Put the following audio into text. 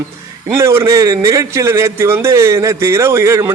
இன்னும் ஒரு நிகழ்ச்சியில் நேற்று இரவு 7 மணி.